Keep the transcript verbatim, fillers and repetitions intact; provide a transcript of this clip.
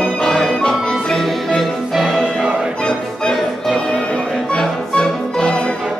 Mach mich selig, sei ein Glücksfest, ein Herzen.